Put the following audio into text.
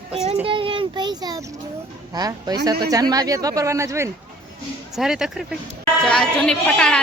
પછી અંદર જઈને પૈસા આપજો. હા, પૈસા તો જાનમાં આવ્યા તો વાપરવાના જ હોય ને. જારે તો ખરી ભાઈ. જો આ જૂની ફટાણા.